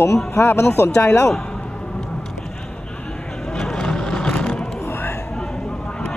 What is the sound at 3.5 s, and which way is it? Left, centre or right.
Vehicle, centre.